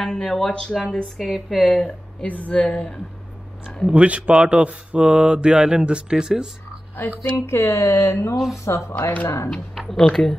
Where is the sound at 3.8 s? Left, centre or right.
Right.